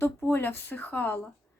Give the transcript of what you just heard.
Тополя всихала.